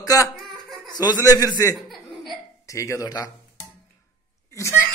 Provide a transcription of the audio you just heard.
पक्का सोच ले फिर से। ठीक है तो हटा।